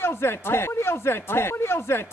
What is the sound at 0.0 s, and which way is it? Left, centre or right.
Speech, left.